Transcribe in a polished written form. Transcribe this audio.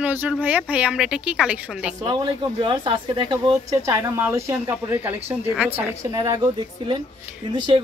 নজরুল ভাইয়া। ভাইয়া, আমরা এটা কি কালেকশন দেখব? আসসালামু আলাইকুম ভিউয়ার্স, আজকে দেখাবো হচ্ছে চায়না মালয়েশিয়ান কাপড়ের কালেকশন, যেগুলো কালেকশন এর আগেও দেখছিলেন, কিন্তু।